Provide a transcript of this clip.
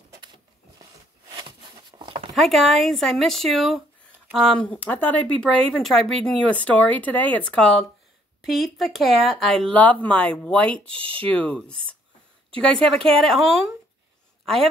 Hi guys, I miss you. I thought I'd be brave and try reading you a story today. It's called Pete the Cat, I Love My White Shoes. Do you guys have a cat at home? I have.